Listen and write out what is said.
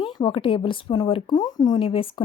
1 table spoon వరకు నూనె వేసుకుని.